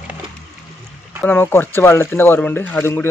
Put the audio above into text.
അപ്പോൾ നമുക്ക് കുറച്ച് വെള്ളത്തിന്റെ കുറവുണ്ട്, അതും കൂടി.